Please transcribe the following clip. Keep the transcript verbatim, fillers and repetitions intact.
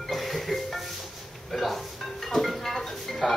โอเค บ๊ายบาย ขอบคุณครับ